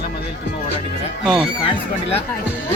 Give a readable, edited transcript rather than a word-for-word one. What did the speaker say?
ಮದುವೆಲಿ ತುಂಬಾ ಓಡಾಡಿದ್ದಾರೆ. ಕಾಣಿಸ್ಕೊಂಡಿಲ್ಲ.